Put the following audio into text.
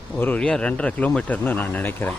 ஒரு வழியாக 2.5 கிலோமீட்டர்னு நான் நினைக்கிறேன்.